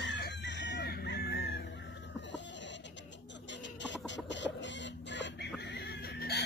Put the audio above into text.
(no speech)